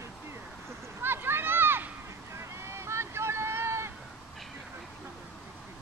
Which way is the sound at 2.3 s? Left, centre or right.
Right.